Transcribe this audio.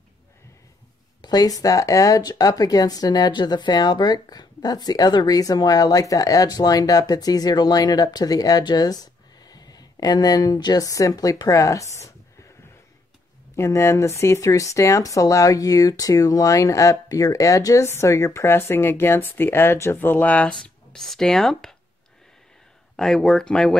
Place that edge up against an edge of the fabric. That's the other reason why I like that edge lined up. It's easier to line it up to the edges. And then just simply press. And then the see-through stamps allow you to line up your edges, so you're pressing against the edge of the last stamp. I work my way.